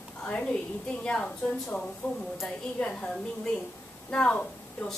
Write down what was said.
儿女一定要遵从父母的意愿和命令。那有。